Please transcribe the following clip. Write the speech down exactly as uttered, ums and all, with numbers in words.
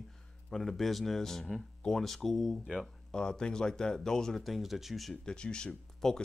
running a business, Mm-hmm. going to school, Yep. uh, things like that. Those are the things that you should that you should focus.